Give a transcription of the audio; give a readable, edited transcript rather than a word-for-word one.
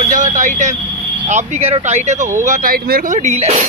ज़्यादा टाइट है। आप भी कह रहे हो टाइट है तो होगा टाइट, मेरे को तो ढीला है।